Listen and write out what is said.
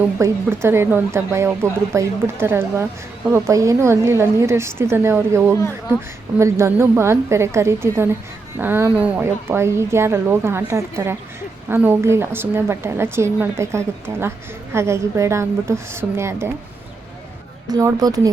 ಬೈದ್ಬಿಡ್ತಾರೇನೋ ಅಂತ ಭಯ. ಒಬ್ಬೊಬ್ಬರು ಬೈದ್ಬಿಡ್ತಾರಲ್ವ. ಪಾಪ ಏನೂ ಅನ್ನಲಿಲ್ಲ, ನೀರು ಎರ್ಚ್ತಿದ್ದಾನೆ ಅವ್ರಿಗೆ ಹೋಗ್ಬಿಟ್ಟು. ಆಮೇಲೆ ನನ್ನ ಬಾ ಅಂತ ಬೇರೆ ಕರೀತಿದ್ದಾನೆ. ನಾನು ಅಯ್ಯಪ್ಪ ಈಗ ಯಾರಲ್ಲಿ ಹೋಗಿ ಆಟ ಆಡ್ತಾರೆ, ನಾನು ಹೋಗಲಿಲ್ಲ. ಸುಮ್ಮನೆ ಬಟ್ಟೆ ಎಲ್ಲ ಚೇಂಜ್ ಮಾಡಬೇಕಾಗುತ್ತೆ ಅಲ್ಲ, ಹಾಗಾಗಿ ಬೇಡ ಅಂದ್ಬಿಟ್ಟು ಸುಮ್ಮನೆ ಆದೆ. ನೋಡ್ಬೋದು ನೀವು.